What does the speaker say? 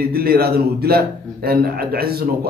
Dil la yirahdana wuu dilaa, Cabdicasiisna uu ku.